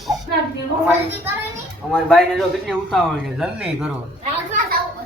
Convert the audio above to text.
જલ્દી કરો ની. અમારી બાઈને જો કેટલી ઉતાવળ છે, જલ્દી કરો. રાંધવા જાવું.